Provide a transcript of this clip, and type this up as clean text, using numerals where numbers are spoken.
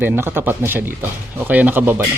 Then nakatapat na siya dito. O kaya nakababa na.